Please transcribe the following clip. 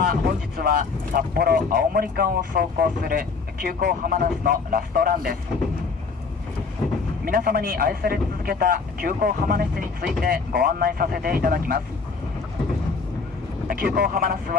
本日は札幌青森間を走行する急行はまなすのラストランです。皆様に愛され続けた急行はまなすについてご案内させていただきます。急行はまなすは